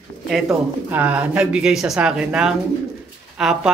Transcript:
Eto, nagbigay siya sa akin ng apat.